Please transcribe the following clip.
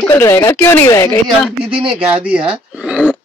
बिल्कुल रहेगा, क्यों नहीं रहेगा इतना। क्योंकि अभी दीदी ने गा दिया।